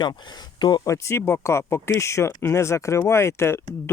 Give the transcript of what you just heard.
То оці бока поки що не закриваєте.